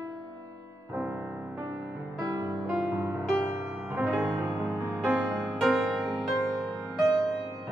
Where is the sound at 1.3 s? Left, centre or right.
Centre.